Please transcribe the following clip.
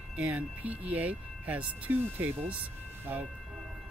And PEA has two tables.